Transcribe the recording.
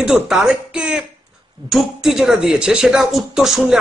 কিন্তু তারেককে যুক্তি যেটা দিয়েছে সেটা উত্তর শুনলে।